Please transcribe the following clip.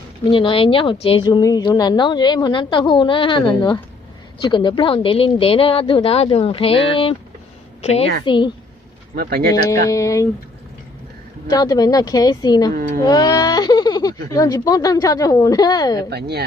Me nyuam no es nyob hauv tsev zus me zus nram noob zus ib muag nab tauj hu na hab no. Tsis kom ntawd plaub hau ntev li ntev na, ob tug ntawd ob tug qhev KFC. Coj tus pem noj KFC no. Zoo tsis poob tag nrho rau huv na.